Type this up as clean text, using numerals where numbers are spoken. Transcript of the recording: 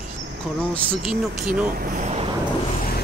この杉の木の。